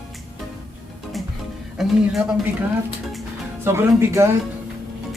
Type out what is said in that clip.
Ang hirap, ang bigat. Sobrang bigat.